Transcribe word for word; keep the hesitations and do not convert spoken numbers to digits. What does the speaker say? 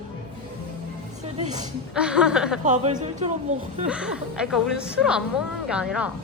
술 대신 밥을 술처럼 먹어요. 아니, 그러니까 우리는 술을 안 먹는 게 아니라.